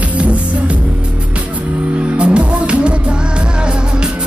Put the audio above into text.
A hold you tight.